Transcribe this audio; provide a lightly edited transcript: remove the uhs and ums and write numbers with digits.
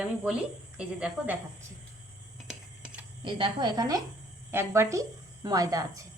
আমি বলি, এই যে দেখো দেখাচ্ছি, এই দেখো এখানে এক বাটি ময়দা আছে।